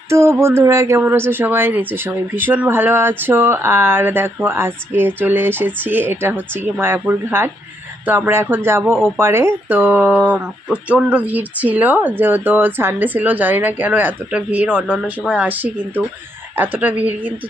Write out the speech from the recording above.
তো বন্ধুরা কেমন আছো সবাই? নিশ্চয়ই সবাই ভীষণ ভালো আছো। আর দেখো আজকে চলে এসেছি, এটা হচ্ছে কি মায়াপুর ঘাট। তো আমরা এখন যাব ওপারে। তো প্রচণ্ড ভিড় ছিল, যেহেতু সানডে ছিল, জানি না কেন এতটা ভিড়। অন্য অন্য সময় আসি কিন্তু এতটা ভিড় কিন্তু।